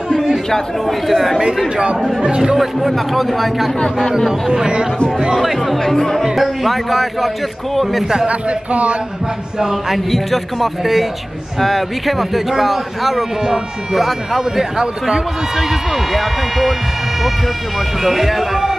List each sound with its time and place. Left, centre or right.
0.8 s speech: centre
2.5 s speech: centre
4.3 s speech: right
5.4 s speech: centre
5.9 s speech: centre
6.4 s speech: centre
8.3 s speech: right
9.6 s speech: centre
10.1 s speech: centre
14.8 s speech: right
16.1 s speech: centre
18.0 s speech: centre